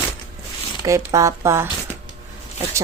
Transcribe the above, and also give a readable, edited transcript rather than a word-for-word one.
Kay Papa. At